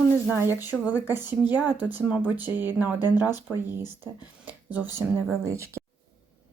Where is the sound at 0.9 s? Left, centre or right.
Right.